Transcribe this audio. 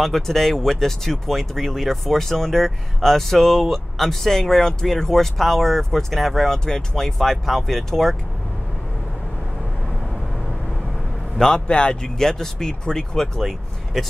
Bronco today with this 2.3 liter four-cylinder. So I'm saying right around 300 horsepower. Of course, it's going to have right around 325 pound-feet of torque. Not bad. You can get up to speed pretty quickly. It's